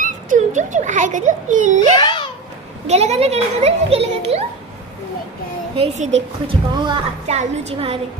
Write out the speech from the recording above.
Chum Chum Chum, high କରିଲୁ, ଇଲେ ଗେଲେ କରିଲୁ, ଗେଲେ କରିଲୁ, ଗେଲେ କରିଲୁ। ହେଇ, ସେ ଦେଖୁଛି କଣ ଚାଲୁଛି ବାହାରେ।